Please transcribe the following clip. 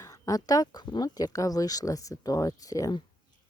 А так, от яка вийшла ситуація.